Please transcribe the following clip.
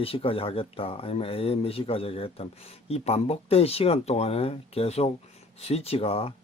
몇 시까지 하겠다, 아니면 AM 몇 시까지 하겠다. 이 반복된 시간 동안에 계속 스위치가